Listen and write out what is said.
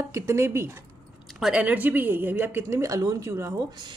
कितने भी, और एनर्जी भी यही है, अभी आप कितने भी अलोन क्यों ना हो।